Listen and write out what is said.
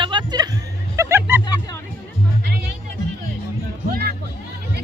করছি।